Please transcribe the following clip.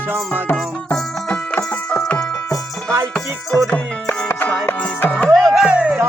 সমাগম। তাই কি করি সাই।